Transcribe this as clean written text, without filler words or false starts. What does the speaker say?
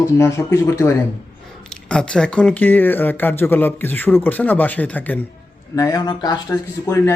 না, সব কিছু করতে পারি আমি। আচ্ছা, এখন কি কার্যকলাপ কিছু শুরু করছেন না বাসায় থাকেন? না, এখনো কাজ টাজ কিছু করি না।